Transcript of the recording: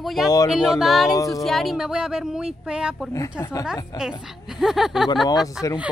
Voy a enlodar, ensuciar y me voy a ver muy fea por muchas horas. Esa. Y bueno, vamos a hacer un